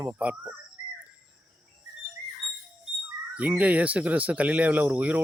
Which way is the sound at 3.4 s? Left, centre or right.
Right.